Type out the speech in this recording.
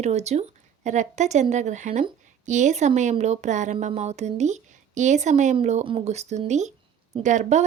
రోజు రక్త చంద్రగ్రహణం ఏ సమయంలో ప్రారంభమవుతుంది, ఏ సమయంలో ముగుస్తుంది, గర్భ